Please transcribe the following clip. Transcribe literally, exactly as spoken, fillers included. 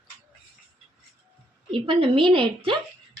இப்போ இந்த மீனை எடுத்து.